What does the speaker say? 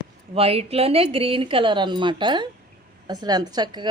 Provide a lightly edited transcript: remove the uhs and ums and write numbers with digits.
వైట్లోనే green colour అనమాట. అసలు ఎంత చక్కగా.